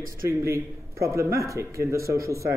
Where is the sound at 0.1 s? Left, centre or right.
Right.